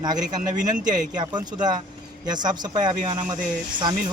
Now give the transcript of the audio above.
नागरिकांना विनंती आहे की आपण सुद्धा या साफसफाई अभियानामध्ये सामील.